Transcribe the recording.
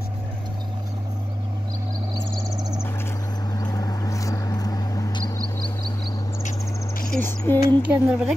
इनके अंदर पता।